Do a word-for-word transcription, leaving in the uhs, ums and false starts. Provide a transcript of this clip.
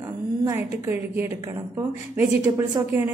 നന്നായിട്ട് കഴുകിയെടുക്കണം. അപ്പോൾ വെജിറ്റബിൾസൊക്കെയാണ്.